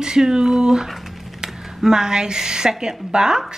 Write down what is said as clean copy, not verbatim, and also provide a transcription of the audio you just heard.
To my second box.